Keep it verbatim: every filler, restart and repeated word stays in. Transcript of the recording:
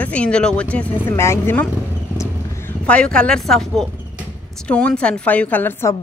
ఇందులో వచ్చేసేసి maximum five colours of stones and five colours of.